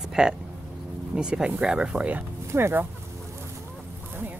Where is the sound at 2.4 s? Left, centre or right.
Right.